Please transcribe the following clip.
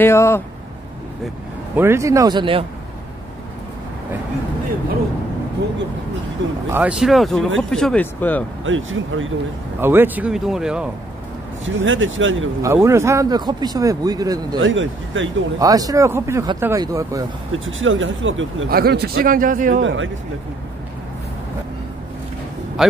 안녕하세요. 네. 오늘 일찍 나오셨네요. 네. 바로 이동을. 아, 싫어요. 저 오늘 커피숍에 있을 거예요. 아니, 지금 바로 이동을 해주세요. 아, 왜 지금 이동을 해요? 지금 해야 될 시간이라. 아, 오늘 사람들 커피숍에 모이기로 했는데. 아니, 그러니까 일단 이동을 해주세요. 아, 싫어요. 커피숍 갔다가 이동할 거예요. 즉시 강제 할 수밖에 없습니다. 아, 그럼 즉시 강제 하세요. 네, 알겠습니다. 아니.